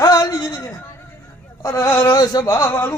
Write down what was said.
અરે અરે સભા વાળું.